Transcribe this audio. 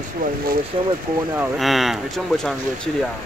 Ng'oweseemu ekkoona awo, ekyombo kyange wekiri awo.